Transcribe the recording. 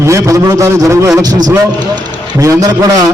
మే 13వ తారీఖు జరగబోయే ఎలక్షన్స్ లో మీ అందరూ కూడా.